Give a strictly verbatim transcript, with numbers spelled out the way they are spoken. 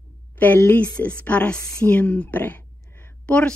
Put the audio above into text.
Felices para siempre. Por